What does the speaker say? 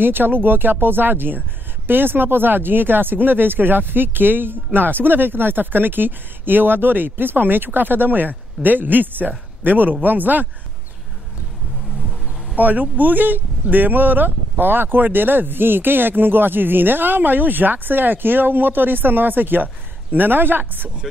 A gente alugou aqui a pousadinha. Pensa na pousadinha, que é a segunda vez que eu já fiquei. Não, é a segunda vez que nós está ficando aqui e eu adorei. Principalmente o café da manhã. Delícia! Demorou. Vamos lá? Olha o bug. Demorou. Ó, a cor dele é vinho. Quem é que não gosta de vinho, né? Ah, mas o Jackson é aqui, é o motorista nosso aqui, ó. Não é não, Jackson?